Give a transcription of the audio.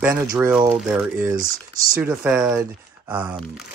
Benadryl, there is Sudafed.